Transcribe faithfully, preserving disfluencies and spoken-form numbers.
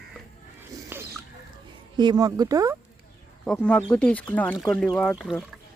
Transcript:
ఈ మగ్గుతో ఒక మగ్గు తీసుకున్నాం అనుకోండి వాటర్.